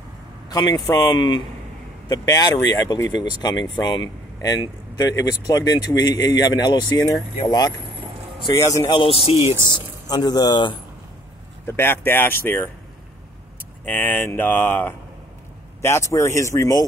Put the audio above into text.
Coming from the battery, I believe it was coming from, and it was plugged into, you have an LOC in there? Yep. A lock? So he has an LOC, it's under the back dash there. And that's where his remote